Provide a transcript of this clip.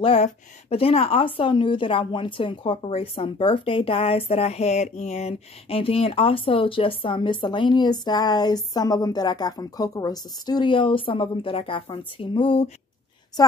Left. But then I also knew that I wanted to incorporate some birthday dies that I had in, and then also just some miscellaneous dies, some of them that I got from Kokorosa Studios, some of them that I got from Temu. So